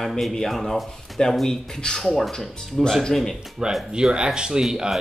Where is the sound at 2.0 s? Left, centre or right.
Centre.